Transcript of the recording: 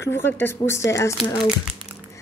Glurak das Booster erstmal auf.